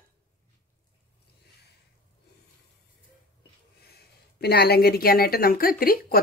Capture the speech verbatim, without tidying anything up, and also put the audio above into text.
പിന്നെ അലങ്കരിക്കാനായിട്ട് നമുക്ക് ഇത്തിരി.